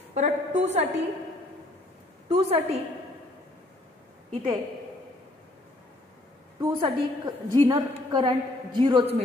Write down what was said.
परत टूसाठी इथे टूसाठी झिनर करंट झिरोच.